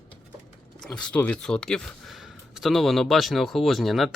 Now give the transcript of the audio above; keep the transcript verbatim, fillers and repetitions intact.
в сто відсотків. Встановлено башнене охолодження на